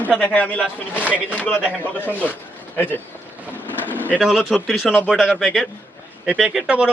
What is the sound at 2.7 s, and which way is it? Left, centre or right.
Speech, left.